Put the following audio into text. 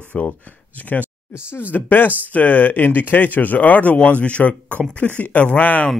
Field. As you can see, this is the best indicators are the ones which are completely around.